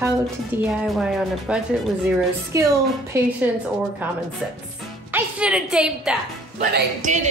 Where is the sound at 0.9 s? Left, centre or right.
Centre.